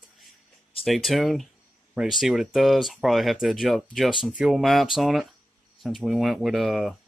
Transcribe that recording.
Stay tuned. Ready to see what it does. Probably have to adjust some fuel maps on it since we went with a